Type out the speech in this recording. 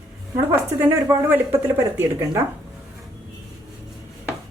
നമ്മൾ ഫസ്റ്റ് തന്നെ ഒരുപാട് വലിപ്പത്തിൽ പരത്തിയെടുക്കണ്ട.